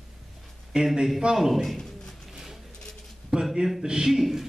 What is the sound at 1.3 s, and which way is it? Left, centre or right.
Speech, centre.